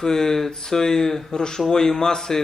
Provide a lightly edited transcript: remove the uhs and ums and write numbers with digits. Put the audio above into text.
Цієї грошової маси.